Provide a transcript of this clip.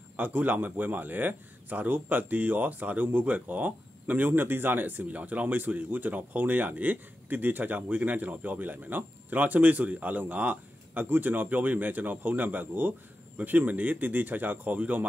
အခုလာမယ့်ပွဲမှာလည်း ဇာတို့ပတ်တီးရော ဇာတို့မိုးခွက်ကော နှမျိုးနှစ်သီးစားနဲ့အဆင်ပြေအောင် ကျွန်တော်မိတ်ဆွေတွေကို ကျွန်တော်ဖုန်းထဲကနေ တိတိကျကျမွေးကနန်း ကျွန်တော်ပြောပေးလိုက်မယ်နော်။ ကျွန်တော်ချစ်မိတ်ဆွေတွေအားလုံးက အခုကျွန်တော်ပြောပေးမယ် ကျွန်တော်ဖုန်းနံပါတ်ကို မဖြစ်မနေ တိတိကျကျခေါ်ပြီးတော့မှ